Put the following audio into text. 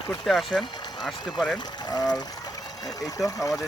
করতে আসেন, আসতে পারেন। আর এই তো আমাদের।